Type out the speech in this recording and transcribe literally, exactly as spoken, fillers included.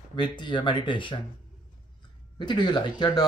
With your meditation. Viti, do you like your dog?